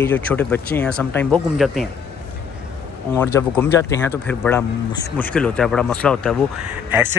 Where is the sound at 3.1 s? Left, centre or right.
Centre.